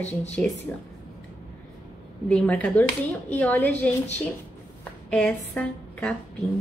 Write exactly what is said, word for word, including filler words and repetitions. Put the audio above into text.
Gente, esse não. Vem um marcadorzinho e olha, gente, essa capinha.